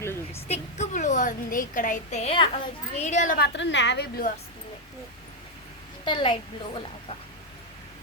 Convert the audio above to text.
Thick blue ఉంది ఇక్కడైతే. వీడియోలో మాత్రం నావీ బ్లూ వస్తుంది, లైట్ బ్లూ లాగా.